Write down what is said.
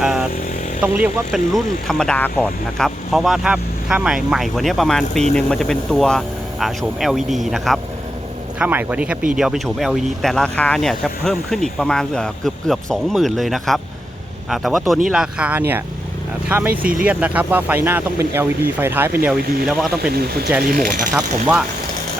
ต้องเรียกว่าเป็นรุ่นธรรมดาก่อนนะครับ เพราะว่าถ้าใหม่ใหม่กว่านี้ประมาณปีหนึ่งมันจะเป็นตัวโฉม LED นะครับ ถ้าใหม่กว่านี้แค่ปีเดียวเป็นโฉม LED แต่ราคาเนี่ยจะเพิ่มขึ้นอีกประมาณเกือบเกือบ20,000เลยนะครับ แต่ว่าตัวนี้ราคาเนี่ยถ้าไม่ซีเรียสนะครับว่าไฟหน้าต้องเป็น LED ไฟท้ายเป็น LED แล้วว่าก็ต้องเป็นกุญแจรีโมทนะครับ ผมว่า